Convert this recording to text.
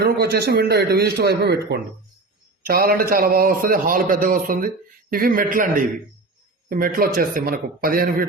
బెడ్రూమ్కి వచ్చేసి విండో ఇటు ఈస్ట్ వైపు పెట్టుకోండి. చాలా అంటే చాలా బాగా వస్తుంది. హాల్ పెద్దగా వస్తుంది. ఇవి మెట్లు అండి. ఇవి మెట్లు వచ్చేస్తాయి మనకు 15 ఫీట్.